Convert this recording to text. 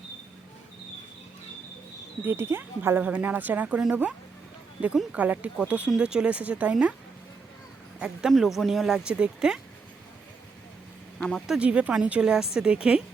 দিয়ে এটিকে ভালোভাবে নাড়াচাড়া করে নেব। দেখুন কালারটি কত সুন্দর চলে এসেছে, তাই না? একদম লোভনীয় লাগছে দেখতে। আমার তো জিভে পানি চলে আসছে দেখেই।